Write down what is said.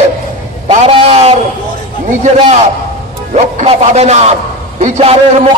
তারা আর নিজেরা রক্ষা পাবে না। বিচারের মুখ।